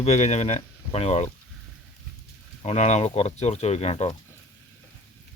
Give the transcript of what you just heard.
പോയി കഴിഞ്ഞാൽ പിന്നെ പണി വാളും. അതുകൊണ്ടാണ് നമ്മൾ കുറച്ച് കുറച്ച് ഒഴിക്കണം കേട്ടോ.